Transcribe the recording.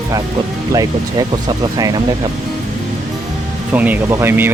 ฝากกดไลค์กดแชร์กด Subscribe นำด้วยครับ ช่วงนี้ก็บ่ค่อยมี